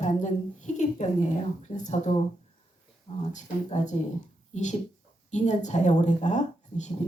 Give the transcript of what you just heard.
받는 희귀병이에요. 그래서 저도 지금까지 22년 차에 올해가 22.